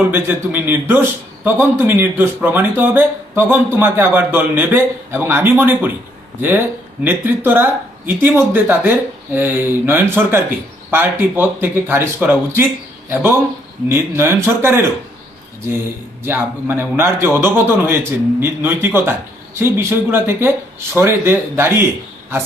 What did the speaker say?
বলবে যে তুমি নির্দোষ, তখন তুমি নির্দোষ প্রমাণিত হবে, তখন তোমাকে আবার দল নেবে। এবং আমি মনে করি যে নেতৃত্বরা ইতিমধ্যে তাদের এই নয়ন সরকারকে পার্টি পদ থেকে খারিজ করা উচিত এবং নয়ন সরকারেরও যে যে মানে ওনার যে অধপতন হয়েছে নৈতিকতার, সেই বিষয়গুলো থেকে সরে দাঁড়িয়ে।